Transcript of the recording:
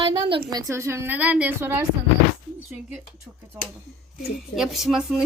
Nereden dökmeye çalışıyorum. Neden diye sorarsanız. Çünkü çok kötü oldu. Yapışmasını.